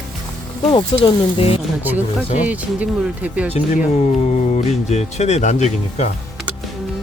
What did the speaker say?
그건 없어졌는데. 나 지금까지 진딧물을 대비할 줄이야. 진딧물이 이제 최대 난적이니까.